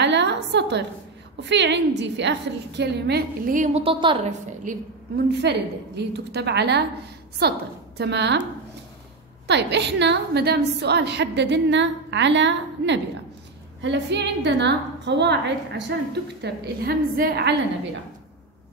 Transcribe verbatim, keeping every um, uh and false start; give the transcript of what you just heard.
على سطر، وفي عندي في آخر الكلمة اللي هي متطرفة، اللي منفردة، اللي تكتب على سطر. تمام؟ طيب إحنا مدام السؤال حدد لنا على نبرة، هلا في عندنا قواعد عشان تكتب الهمزة على نبرة.